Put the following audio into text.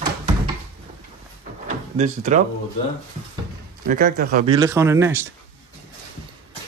Dit is de trap. Oh, daar. Ja, kijk daar, Gabi, hier ligt gewoon een nest.